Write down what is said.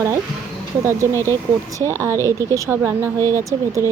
তো তার জন্য এটাই করছে। আর এদিকে সব রান্না হয়ে গেছে, ভেতরে।